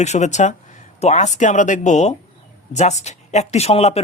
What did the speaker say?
শুভেচ্ছা। তো আজকে আমরা দেখব জাস্ট একটি সংলাপের।